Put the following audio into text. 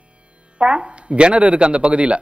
Sir? கிணறு இருக்கு அந்த பகுதியில.